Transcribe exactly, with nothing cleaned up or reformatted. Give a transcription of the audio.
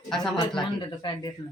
असा म्हटला की. म्हणलं तर काय देत नाही.